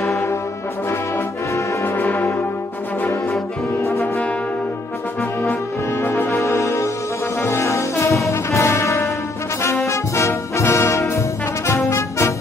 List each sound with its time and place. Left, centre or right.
2.0 s brass instrument: left
6.0 s music: left
7.4 s brass instrument: left